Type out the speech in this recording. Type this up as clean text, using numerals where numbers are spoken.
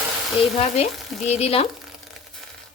এইভাবে দিয়ে দিলাম।